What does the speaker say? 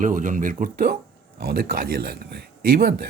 ওজন বের করতেও আমাদের কাজে লাগবে। এইবার দেখ।